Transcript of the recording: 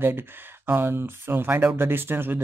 That so find out the distance with